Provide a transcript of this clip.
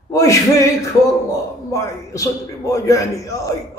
وش فيك؟ والله معي صدري موجعني. آي.